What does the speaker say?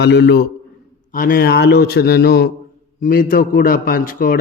బలులు అనే ఆలోచనను మీతో కూడా పంచుకోవడం.